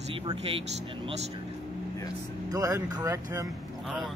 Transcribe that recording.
Zebra cakes and mustard. Yes. Go ahead and correct him.